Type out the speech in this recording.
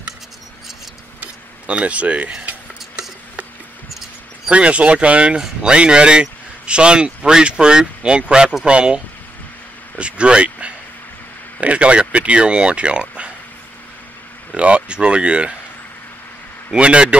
Let me see. Premium silicone, rain ready, sun freeze proof, won't crack or crumble. It's great. I think it's got like a 50-year warranty on it. It's really good. Window door.